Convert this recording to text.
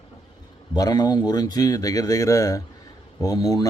భరణం గురించి దగ్గర దగ్గర ఒక 3-4.